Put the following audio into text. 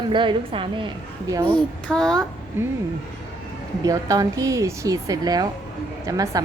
เลยลูกสาวแม่ เดี๋ยว นี่ท้อ เดี๋ยวตอนที่ฉีดเสร็จแล้ว จะมาสัม